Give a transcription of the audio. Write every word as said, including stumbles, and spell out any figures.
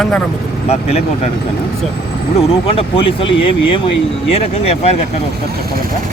తెలంగాణ ముద్ర. మాకు తెలియక ఒకటి అడుగుతాను. సార్. ఇప్పుడు ఉరవకొండ పోలీసులు ఏం ఏం ఏ రకంగా ఎఫ్ఐఆర్ కట్టినారు, ఒకసారి చెప్పగలరా?